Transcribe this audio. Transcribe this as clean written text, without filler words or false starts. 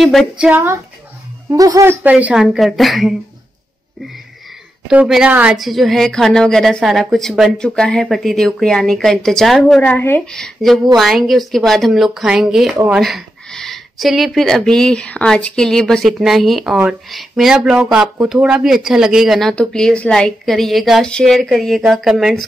बच्चा बहुत परेशान करता है। तो मेरा आज जो है खाना वगैरह सारा कुछ बन चुका है, पतिदेव के आने का इंतजार हो रहा है, जब वो आएंगे उसके बाद हम लोग खाएंगे। और चलिए फिर अभी आज के लिए बस इतना ही। और मेरा ब्लॉग आपको थोड़ा भी अच्छा लगेगा ना तो प्लीज़ लाइक करिएगा, शेयर करिएगा, कमेंट्स।